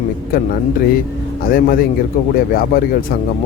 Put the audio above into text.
மிக்க நன்றி. அதே மாதிரி இங்கே இருக்கக்கூடிய வியாபாரிகள் சங்கமும்.